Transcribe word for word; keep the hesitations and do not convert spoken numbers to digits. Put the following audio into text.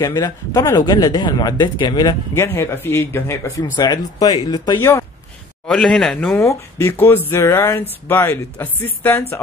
كاملة؟ طبعا لو كان لديها المعدات كاملة كان هيبقى في إيه؟ كان هيبقى في مساعد للطي... للطيار. أقول له هنا no because there aren't pilot assistants.